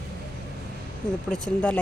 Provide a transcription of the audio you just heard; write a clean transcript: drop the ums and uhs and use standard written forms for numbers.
இது பிடிச்சிருந்தா.